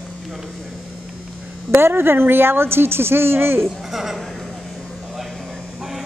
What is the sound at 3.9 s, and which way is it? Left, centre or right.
Speech, centre.